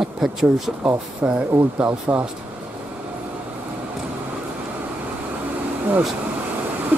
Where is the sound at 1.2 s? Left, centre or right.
Centre.